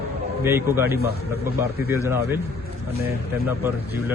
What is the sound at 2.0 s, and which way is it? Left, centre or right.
Speech, centre.